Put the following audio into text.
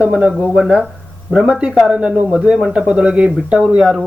ತಮ್ಮನ ಗೋವನ್ನ ಬ್ರಹ್ಮತಿಕಾರನನ್ನು ಮದುವೆ ಮಂಟಪದೊಳಗೆ ಬಿಟ್ಟವರು ಯಾರು?